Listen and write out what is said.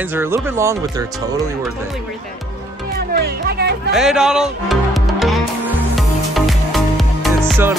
Are a little bit long, but they're totally worth it. Totally worth it. Hi guys. Hey, Donald. It's so